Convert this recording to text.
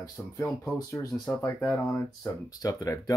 Some film posters and stuff like that on it, some stuff that I've done.